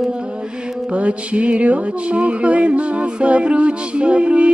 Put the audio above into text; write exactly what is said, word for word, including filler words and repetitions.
По черемухой нас обручила.